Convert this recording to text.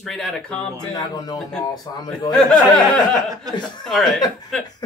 Straight Outta Compton. You're not gonna know them all, so I'm gonna go ahead and say it. All right.